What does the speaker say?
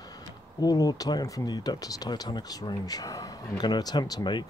Warlord Titan from the Adeptus Titanicus range. I'm going to attempt to make